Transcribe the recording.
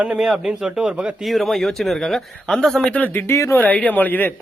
பண்ணுமே அப்படின்னு சொல்லிட்டு ஒரு பக்கம் தீவிரமா யோசிச்சுன்னு இருக்காங்க. அந்த சமயத்துல திடீர்னு ஒரு ஐடியா முளைக்குது.